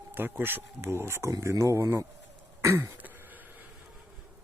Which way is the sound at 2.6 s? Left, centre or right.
Right.